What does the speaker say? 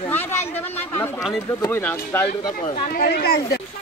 না, পানি তো দেবোই না, ডাল দেবো তারপরে।